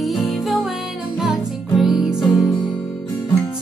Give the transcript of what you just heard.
Even when I'm acting crazy.